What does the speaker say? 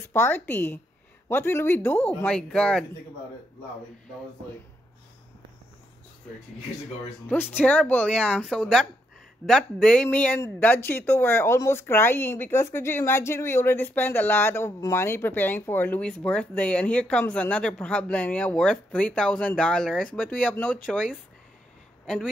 Party. What will we do? My God. If you think about it, that was like 13 years ago or something. It was terrible, yeah. So that day, me and Dad Chito were almost crying because could you imagine, we already spent a lot of money preparing for Louis' birthday, and here comes another problem, yeah, worth $3,000. But we have no choice. And we